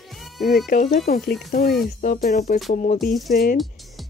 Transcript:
Me causa conflicto esto, pero pues como dicen,